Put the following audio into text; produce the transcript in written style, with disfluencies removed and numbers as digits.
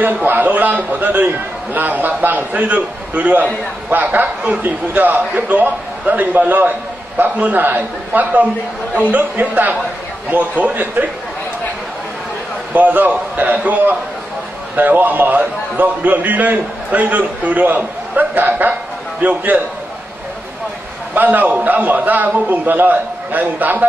Ăn quả lâu năm của gia đình làm mặt bằng xây dựng từ đường và các công trình phụ trợ. Tiếp đó, gia đình bà Lợi, bác Luân Hải cũng phát tâm công đức hiến tặng một số diện tích bờ dậu để họ mở rộng đường đi lên xây dựng từ đường. Tất cả các điều kiện ban đầu đã mở ra vô cùng thuận lợi. Ngày 8 tháng